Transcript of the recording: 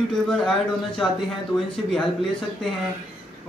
YouTuber add होना चाहते हैं तो इनसे भी हेल्प ले सकते हैं।